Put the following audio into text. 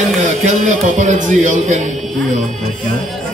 Kill the paparazzi, all can do your work now.